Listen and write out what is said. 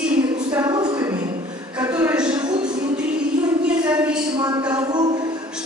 Теми установками, которые живут внутри нее, независимо от того,